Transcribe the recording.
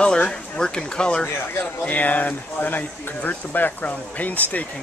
Color, work in color, and then I convert the background painstakingly.